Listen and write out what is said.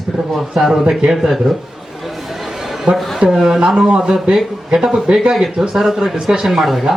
ಸಾರು ಅಂತ ಕೇಳ್ತಾ ಇದ್ರು. ಬಟ್ ನಾನು ಅದು ಬೇಕು, ಗೆಟಪ್ ಬೇಕಾಗಿತ್ತು. ಸರ್ ಹತ್ರ ಡಿಸ್ಕಷನ್ ಮಾಡಿದಾಗ.